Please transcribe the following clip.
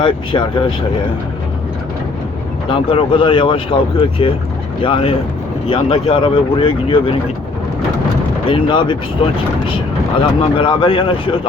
Acayip bir şey arkadaşlar ya. Damper o kadar yavaş kalkıyor ki yani yandaki araba buraya gidiyor, benim daha bir piston çıkmış. Adamla beraber yanaşıyoruz.